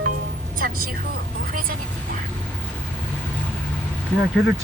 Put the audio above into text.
잠시 후 우회전입니다. 그냥 걔들.